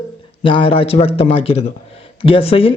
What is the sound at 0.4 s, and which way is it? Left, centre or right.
Speech, left.